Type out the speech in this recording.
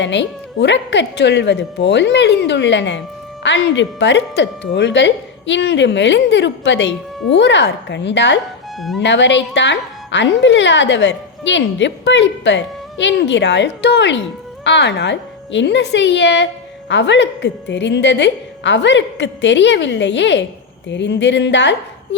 அதனை உரக்கச் சொல்வது போல் மெலிந்துள்ளன. அன்று பருத்த தோள்கள் இன்று மெலிந்திருப்பதை ஊரார் கண்டால் உன்னவரைத்தான் அன்பில்லாதவர் என்று பழிப்பர் என்கிறாள் தோழி. ஆனால் என்ன செய்ய? அவளுக்கு தெரிந்தது அவருக்கு தெரியவில்லையே. தெரிந்திருந்தால்.